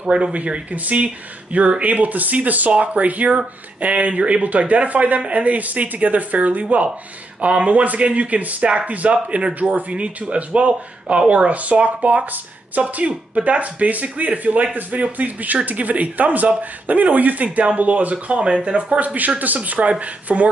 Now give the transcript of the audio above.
Right over here. You can see you're able to see the sock right here, and you're able to identify them, and they stay together fairly well. And once again, you can stack these up in a drawer if you need to as well, or a sock box. It's up to you, but that's basically it. If you like this video, please be sure to give it a thumbs up. Let me know what you think down below as a comment, and of course, be sure to subscribe for more.